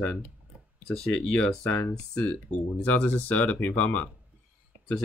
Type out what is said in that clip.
这些1、2、3、4、5，你知道这是12的平方吗？这是。